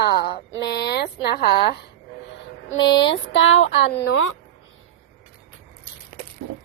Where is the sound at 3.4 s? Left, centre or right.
Left.